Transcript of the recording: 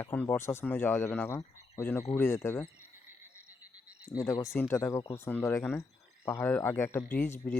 এখন বর্ষার সময় যাওয়া যাবে না এখন, ওই জন্য ঘুরে যেতে হবে। এই দেখো সিনটা দেখো খুব সুন্দর। এখানে পাহাড়ের আগে একটা ব্রিজ।